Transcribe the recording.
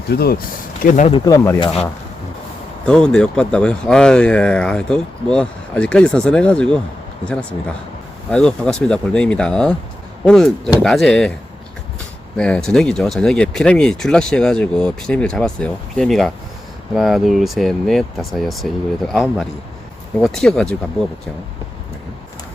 그래도 꽤 날아들 거란 말이야. 더운데 욕 받다고요? 아, 예. 아, 뭐, 아직까지 선선해가지고 괜찮았습니다. 아이고, 반갑습니다. 골맹입니다. 오늘 낮에, 네, 저녁이죠. 저녁에 피라미 줄낚시 해가지고 피라미를 잡았어요. 피라미가 하나, 둘, 셋, 넷, 다섯, 여섯, 일곱, 여덟, 아홉 마리. 요거 튀겨가지고 한번 먹어볼게요. 네.